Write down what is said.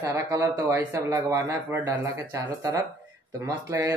सारा कलर, तो वही सब लगवाना है पूरा डाला के चारों तरफ, तो मस्त लगेगा।